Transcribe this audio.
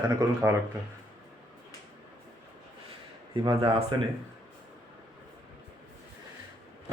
हातानं करून खावं लागतं. ही माझं आसन आहे.